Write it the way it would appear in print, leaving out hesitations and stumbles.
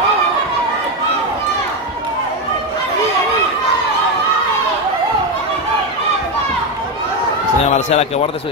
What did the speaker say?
Señora Marcela, que guarde su